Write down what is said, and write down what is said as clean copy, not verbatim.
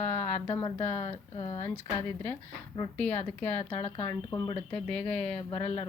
ಅರ್ಧಂಬರ್ಧ ಹಂಚು ಕಾದಿದ್ರೆ ರೊಟ್ಟಿ ಅದಕ್ಕೆ ತಳಕ್ಕೆ ಅಂಟ್ಕೊಂಡ್ಬಿಡುತ್ತೆ, ಬೇಗ ಬರಲ್ಲ.